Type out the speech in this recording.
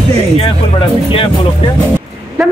Be careful, brother. Be careful, okay?